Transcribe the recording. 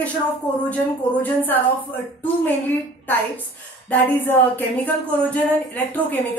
Of corrosion. Corrosions are of two mainly types, that is chemical corrosion and electrochemical.